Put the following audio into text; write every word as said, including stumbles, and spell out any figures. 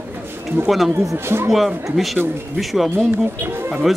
Tumekuwa na nguvu kubwa, mtumishi mtumishi wa Mungu ameweza.